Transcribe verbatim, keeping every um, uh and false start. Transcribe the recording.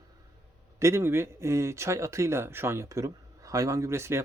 Dediğim gibi e, çay atığıyla şu an yapıyorum. Hayvan gübresiyle.